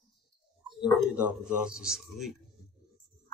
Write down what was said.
这个味道不知道是啥味。